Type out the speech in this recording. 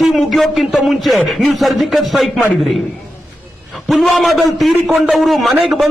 ಮುಗಿಯೋಕ್ಕಿಂತ ಮುಂಚೆ ನೀವು surgical strike ಮಾಡಿದ್ರಿ. ಪುಲ್ವಾಮಾದಲ್ಲಿ ತೀರಿಕೊಂಡವರು ಮನೆಗೆ ಬಂದು.